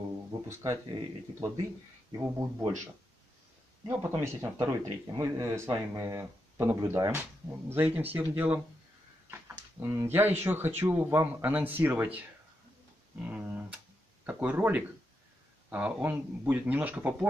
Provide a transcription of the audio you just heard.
выпускать эти плоды, его будет больше. Ну, а потом, естественно, второй, третий. Мы с вами понаблюдаем за этим всем делом. Я еще хочу вам анонсировать такой ролик. Он будет немножко попозже.